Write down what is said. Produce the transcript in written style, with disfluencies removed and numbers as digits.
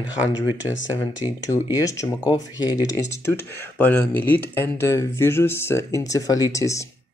172 years, Chumakov headed Institute Poliomyelitis and Virus Encephalitis.